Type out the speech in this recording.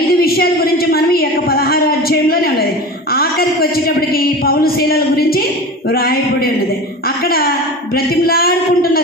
5 విషయాల గురించి మనం ఈ యొక్క 16వ అధ్యాయంలోనే ఉన్నది. ఆఖరికి వచ్చేటప్పటికి పౌలు సీలల గురించి వ్రాయబడి ఉన్నది. అక్కడ బ్రతిమలాడుకుంటున్న.